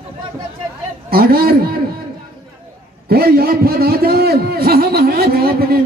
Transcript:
अगर कोई आफत आ जाए, हाँ हाँ महाराज, तो अपनी।